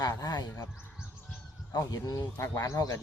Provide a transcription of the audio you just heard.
ท้าทายครับ เฮาเห็นผักหวานเฮาก็